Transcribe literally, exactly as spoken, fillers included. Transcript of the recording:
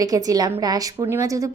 রেখেছিলাম। রাস পূর্ণিমা যেহেতু।